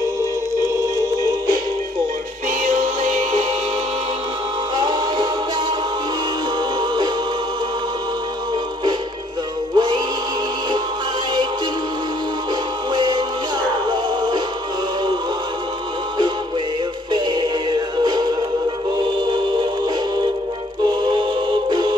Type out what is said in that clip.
For feeling about you the way I do when your love a one-way affair.